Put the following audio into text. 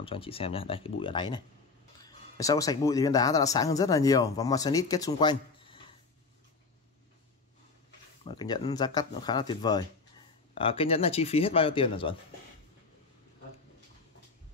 Cho anh chị xem nhé. Đây cái bụi ở đáy này. Sau sạch bụi thì viên đá đã sáng hơn rất là nhiều và moissanite kết xung quanh. Và cái nhẫn giá cắt nó khá là tuyệt vời. Cái nhẫn này chi phí hết bao nhiêu tiền hả Duẩn?